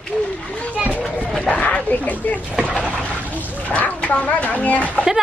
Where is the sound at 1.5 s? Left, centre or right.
Left.